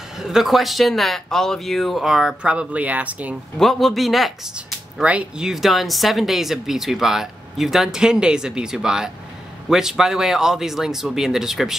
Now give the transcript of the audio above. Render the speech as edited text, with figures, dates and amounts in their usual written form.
The question that all of you are probably asking, what will be next, right? You've done 7 days of BTweetBot, you've done 10 days of BTweetBot, which, by the way, all these links will be in the description.